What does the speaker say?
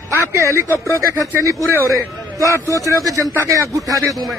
आपके हेलीकॉप्टरों के खर्चे नहीं पूरे हो रहे, तो आप सोच रहे हो कि जनता के यहाँ गुट्ठा दे दूं मैं।